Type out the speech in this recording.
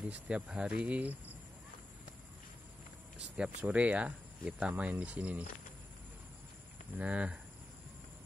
Di setiap hari, setiap sore ya, kita main di sini nih. Nah.